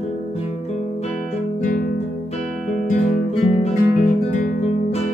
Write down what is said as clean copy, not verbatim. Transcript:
(no speech)